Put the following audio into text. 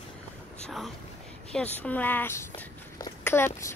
So here's some last clips.